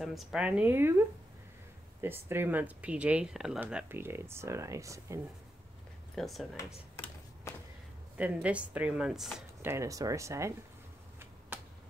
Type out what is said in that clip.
Comes brand new. This 3 months PJ. I love that PJ. It's so nice and feels so nice. Then this 3 months dinosaur set.